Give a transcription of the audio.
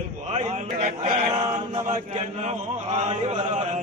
வாயின் நமக்கென்னோ ஆடி.